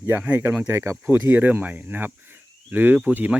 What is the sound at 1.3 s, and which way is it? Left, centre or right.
Speech, right.